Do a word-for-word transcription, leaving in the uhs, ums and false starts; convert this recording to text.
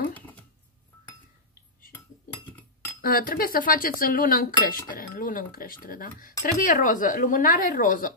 Uh, trebuie să faceți în lună în creștere, în lună în creștere, da? Trebuie roză, lumânare roză.